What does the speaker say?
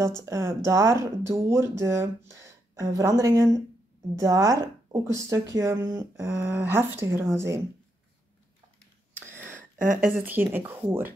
Dat daardoor de veranderingen daar ook een stukje heftiger gaan zijn. Is hetgeen ik hoor.